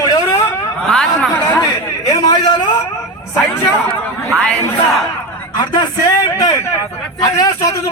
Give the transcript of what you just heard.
ఎవరు? మహాత్మా గాంధీ. ఏం ఆయుధాలు? సత్యం, అహింస. At the same time అదే స్వాతంత్ర.